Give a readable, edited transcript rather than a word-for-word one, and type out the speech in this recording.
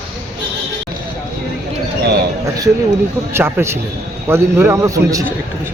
Actually উনি খুব চাপে ছিলেন কদিন ধরে, আমরা শুনছি।